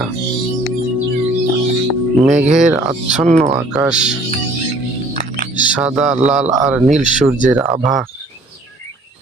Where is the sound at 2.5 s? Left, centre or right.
Centre.